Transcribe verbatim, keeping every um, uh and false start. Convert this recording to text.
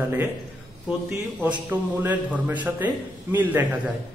প্রতি অষ্টম মূলের ধর্মের সাথে মিল দেখা যায়।